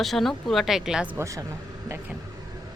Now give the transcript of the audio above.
বসানো, পুরোটাই গ্লাস বসানো, দেখেন।